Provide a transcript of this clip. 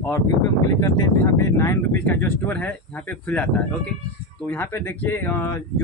और व्यू पे हम क्लिक करते हैं तो यहाँ पे 9 रुपीज़ का जो स्टोर है यहाँ पे खुल जाता है। ओके, तो यहाँ पे देखिए जो